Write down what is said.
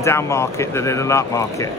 Down market than in an up market.